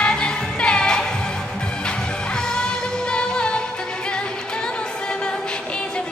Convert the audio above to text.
아름다웠던 그대 모습은 이제.